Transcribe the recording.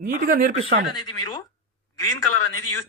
నీట్గా నేర్పిస్తాము. అనేది మీరు గ్రీన్ కలర్ అనేది యూజ్.